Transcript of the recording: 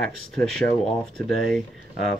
To show off today.